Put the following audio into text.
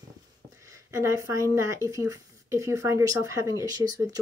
And I find that if you find yourself having issues with